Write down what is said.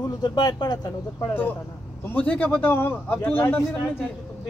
उधर बाहर पड़ा था ना, उधर पड़ा रहता ना। तो मुझे क्या पता, अब चूल अंदर नहीं रखनी चाहिए।